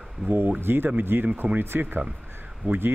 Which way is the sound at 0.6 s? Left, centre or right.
Right.